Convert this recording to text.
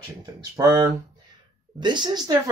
Watching things burn. This is different.